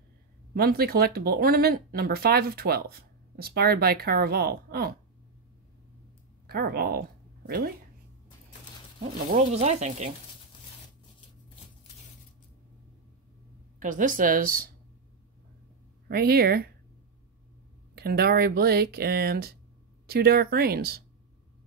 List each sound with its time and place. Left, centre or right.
0.6 s speech: right
6.4 s speech: right
9.0 s speech: centre
13.7 s speech: right
16.1 s speech: right
17.9 s speech: right